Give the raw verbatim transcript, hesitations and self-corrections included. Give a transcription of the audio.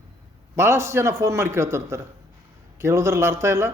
ಭಾಳಷ್ಟು ಜನ ಫೋನ್ ಮಾಡಿ ಕೇಳ್ತಿರ್ತಾರೆ, ಕೇಳೋದ್ರಲ್ಲಿ ಅರ್ಥ ಇಲ್ಲ.